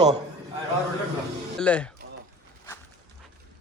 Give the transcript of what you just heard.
അല്ലേ?